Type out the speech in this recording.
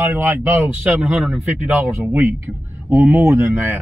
Like Bo $750 a week or more than that.